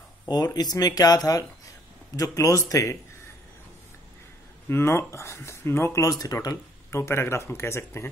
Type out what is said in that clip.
और इसमें क्या था, जो क्लोज थे, नो क्लोज थे, टोटल 9 पैराग्राफ हम कह सकते हैं।